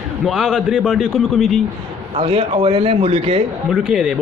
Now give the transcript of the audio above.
نو هغه درې باندې کومې کومې دي؟ هغه اولنې ملکه. ملکه دی.